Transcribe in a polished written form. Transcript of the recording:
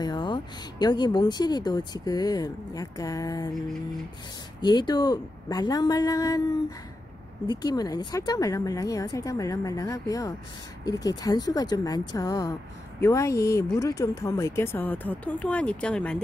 여기 몽실이도 지금 약간 얘도 말랑말랑한 느낌은 아니에요. 살짝 말랑말랑해요. 살짝 말랑말랑하고요. 이렇게 잔수가 좀 많죠. 요 아이 물을 좀 더 먹여서 더 통통한 입장을 만들.